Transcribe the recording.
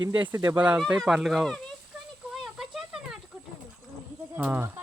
కింద వేస్తే దెబ్బ తగులుతాయి, పండ్లు కావు. తీసుకొని పోయి ఒక చేత నాటుకుంటుండు. ఆ.